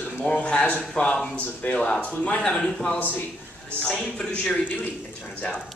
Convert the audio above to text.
The moral hazard problems of bailouts. We might have a new policy. The same fiduciary duty, it turns out.